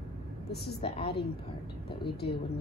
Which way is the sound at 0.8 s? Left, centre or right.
Left.